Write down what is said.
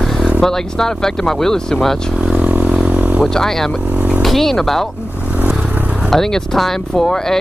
But like, it's not affecting my wheelies too much, which I am keen about. I think it's time for a